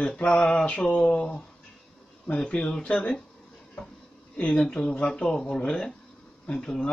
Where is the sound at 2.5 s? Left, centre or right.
Left.